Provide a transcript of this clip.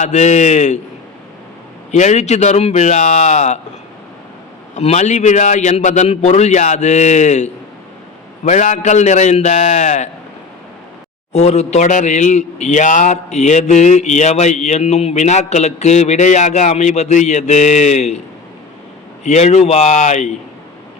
யாது? எழுச்சி தரும் விழா. மலிவிழா என்பதன் பொருள் யாது? விழாக்கள் நிறைந்த. ஒரு தொடரில் யார், எது, எவை என்னும் வினாக்களுக்கு விடையாக அமைவது எது? எழுவாய்.